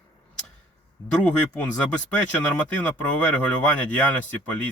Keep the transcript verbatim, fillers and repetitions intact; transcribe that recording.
Другий пункт: забезпечує нормативно-правове регулювання діяльності поліції.